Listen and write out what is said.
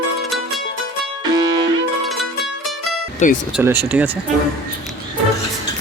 তো চলে এসে, ঠিক আছে।